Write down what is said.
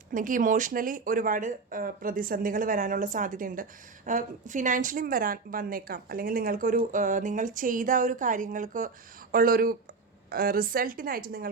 നിങ്ങൾക്ക് ഇമോഷണലി ഒരുപാട് പ്രതിസന്ധികൾ വരാനുള്ള സാധ്യതയുണ്ട്. ഫിനാൻഷ്യലിയും വന്നേക്കാം. അല്ലെങ്കിൽ നിങ്ങൾ ചെയ്ത ഒരു കാര്യങ്ങൾക്ക് ഉള്ളൊരു റിസൾട്ടിനായിട്ട് നിങ്ങൾ.